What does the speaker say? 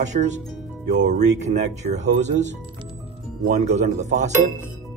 Washers, you'll reconnect your hoses. One goes under the faucet.